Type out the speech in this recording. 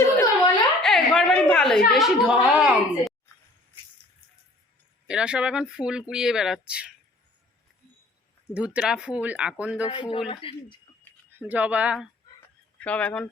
এই ঘর বাড়ি ভালোই, বেশি ঢং। এরা সব এখন ফুল কুড়িয়ে বেড়াচ্ছে, ধুতরা ফুল, আকন্দ ফুল, জবা সব এখন।